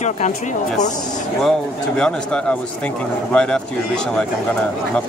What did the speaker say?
Your country, of course. Well, to be honest, I was thinking right after Eurovision, like I'm gonna not